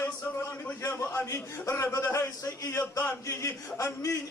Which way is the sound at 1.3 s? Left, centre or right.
Left.